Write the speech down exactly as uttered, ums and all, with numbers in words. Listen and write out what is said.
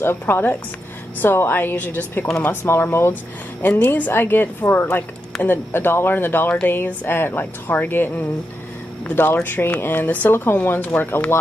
Of products, so I usually just pick one of my smaller molds, and these I get for like in the a dollar in the dollar days at like Target and the Dollar Tree, and the silicone ones work a lot.